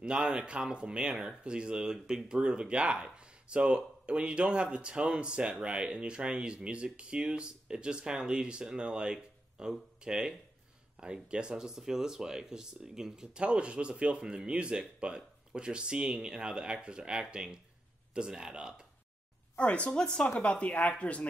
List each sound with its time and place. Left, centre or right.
0.0 s speech: centre
19.5 s speech: left